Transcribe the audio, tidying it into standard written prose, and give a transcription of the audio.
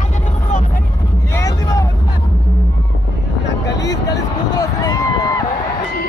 గలీజ్ గలీజ్ కూతురు వస్తున్నాయి.